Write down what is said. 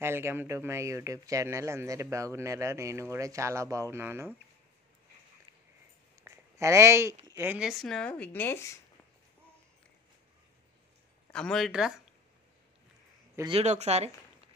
Welcome to my YouTube channel. అందరు బాగున్నారా? నేను కూడా చాలా బాగున్నాను. అరే ఏం చేస్తున్నావు విఘ్నేష్? అమ్మో ఇట్రా, ఇటు చూడు ఒకసారి.